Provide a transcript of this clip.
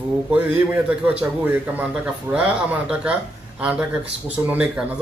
Kwa hiyo yeye mwenyewe anatakiwa achague kama anataka furaha ama anataka kusononeka.